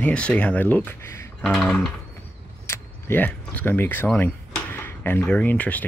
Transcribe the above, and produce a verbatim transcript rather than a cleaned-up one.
Here, see how they look. Um, yeah, it's gonna be exciting and very interesting.